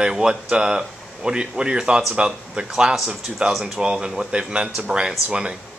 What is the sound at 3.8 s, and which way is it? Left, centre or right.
Speech, centre.